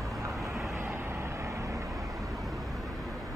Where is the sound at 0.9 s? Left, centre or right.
Right.